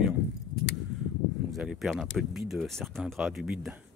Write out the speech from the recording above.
Vous allez perdre un peu de bide, certains draps du bide.